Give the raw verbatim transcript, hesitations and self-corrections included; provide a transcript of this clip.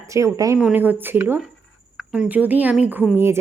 ওটাই মনে হচ্ছিল যদি আমি ঘুমিয়ে যাই।